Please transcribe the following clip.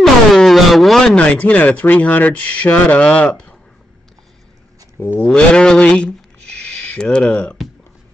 Nola, 119 out of 300. Shut up. Literally, shut up.